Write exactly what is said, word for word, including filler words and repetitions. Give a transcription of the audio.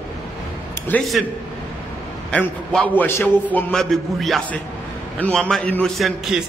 Listen, wawo ahyɛwofoɔ mma bɛgu wiase ɛna wama innocent kids.